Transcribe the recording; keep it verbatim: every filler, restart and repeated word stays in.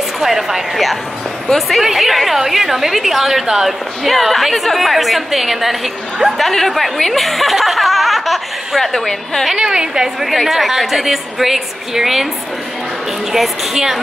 He's quite a fighter. Yeah. We'll see. But you don't know. You don't know. Maybe the underdog, you know, Yeah, the underdog might makes a move or win. Something, and then he. The underdog might win. We're at the win. Anyways, guys, we're gonna uh, Great joke, great joke. do This great experience, and you guys can't.